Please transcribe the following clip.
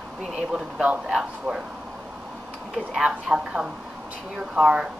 Being able to develop the apps for it, because apps have come to your car.